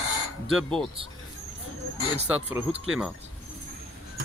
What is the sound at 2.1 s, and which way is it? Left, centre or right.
Speech, centre.